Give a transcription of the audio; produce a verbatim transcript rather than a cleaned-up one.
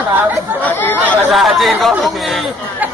ภาษาจีนก็มี